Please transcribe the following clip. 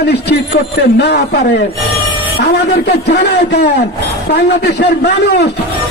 নিশ্চিত করতে না পারেন, আমাদেরকে জানাই দেন, বাংলাদেশের মানুষ।